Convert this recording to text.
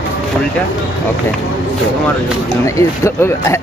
ফুলটা। ওকে। তোমার জন্য।